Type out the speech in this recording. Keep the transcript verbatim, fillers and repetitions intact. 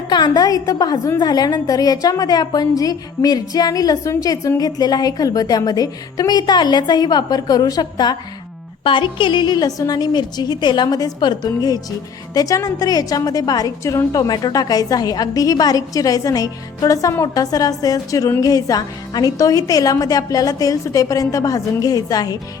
कांदा इथं भाजून झाल्यानंतर याच्यामध्ये आपण जी मिरची आणि लसूण चेचून घेतलेला आहे खलबत्यामध्ये, तुम्ही इथं आल्याचाही वापर करू शकता. बारीक केलेली लसूण आणि मिरची ही तेलामध्येच परतून घ्यायची. त्याच्यानंतर याच्यामध्ये बारीक चिरून टोमॅटो टाकायचा आहे. अगदीही बारीक चिरायचा नाही, थोडासा मोठासर असं चिरून घ्यायचा आणि तोही तेलामध्ये आपल्याला तेल सुटेपर्यंत भाजून घ्यायचा आहे.